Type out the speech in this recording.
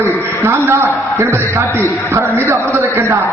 நான் தான் என்பதை காட்டி பரன் மீது அமர்ந்திருக்கின்றார்.